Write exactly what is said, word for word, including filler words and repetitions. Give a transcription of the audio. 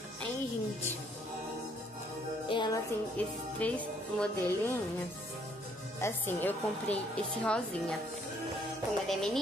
Aí, gente, ela tem esses três modelinhos. Assim, eu comprei esse rosinha. Como ela é menina.